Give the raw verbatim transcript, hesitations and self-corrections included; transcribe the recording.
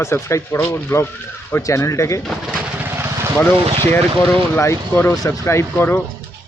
Subscribe করো ওর blog, ওর চ্যানেলটাকে। বলো শেয়ার করো, লাইক করো, সাবস্ক্রাইব করো।